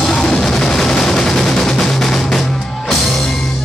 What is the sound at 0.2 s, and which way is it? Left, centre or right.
Music, centre.